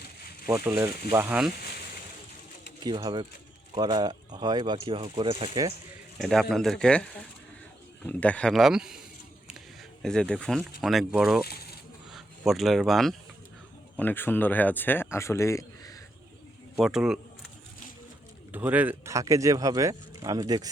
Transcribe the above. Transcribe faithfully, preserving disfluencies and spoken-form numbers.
পটলের বাহান কিভাবে করা হয় বা কিভাবে করে থাকে এটা আপনাদেরকে দেখালাম। এই যে দেখুন, অনেক বড় পটলের বান, অনেক সুন্দর হয়ে আছে। আসলে পটল ধরে থাকে যেভাবে আমি দেখছি।